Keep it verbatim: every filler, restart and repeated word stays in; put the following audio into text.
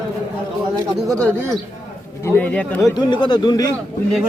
কত? দুন্ডি কত? দুন্ডি।